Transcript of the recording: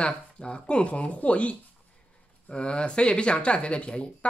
呢，共同获益，谁也别想占谁的便宜。